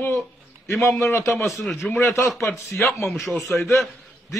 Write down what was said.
Bu imamların atamasını Cumhuriyet Halk Partisi yapmamış olsaydı.